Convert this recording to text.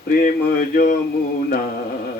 Prem Jamuna.